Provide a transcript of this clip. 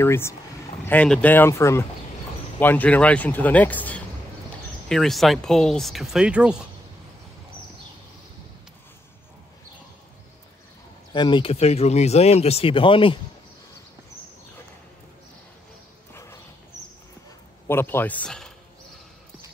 Is handed down from one generation to the next. Here is St. Paul's Cathedral and the Cathedral Museum just here behind me. What a place.